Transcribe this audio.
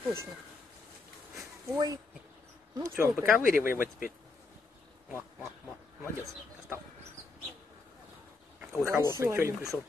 Точно. Ой. Ну все, выковыривай его теперь. О, молодец, достал. Ой, холодный, еще один пришел.